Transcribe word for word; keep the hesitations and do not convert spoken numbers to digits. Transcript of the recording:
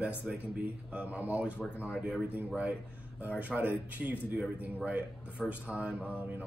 Best they can be. Um, I'm always working hard to do everything right. Uh, I try to achieve to do everything right the first time. Um, you know.